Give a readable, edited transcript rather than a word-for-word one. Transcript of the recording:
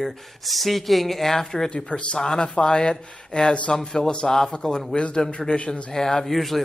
Seeking after it to personify it, as some philosophical and wisdom traditions have. Usually